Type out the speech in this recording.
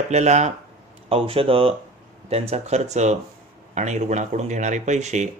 आपल्याला औषधं, त्यांचा खर्च आणि रुग्णाकडून घेणारे पैसे.